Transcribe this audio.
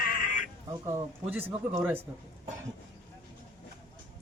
ಅವಕ್ಕೆ ಪೂಜಿಸಬೇಕು, ಗೌರವಿಸಬೇಕು.